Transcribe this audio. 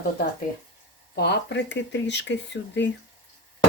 Додати паприки трішки сюди.